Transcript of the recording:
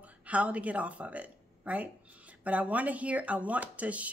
how to get off of it, right? But I want to